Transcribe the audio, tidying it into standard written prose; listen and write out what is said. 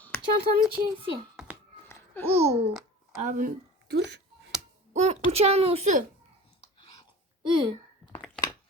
Çantanın içerisi. Oo, abim dur. Uçağın U'su. I.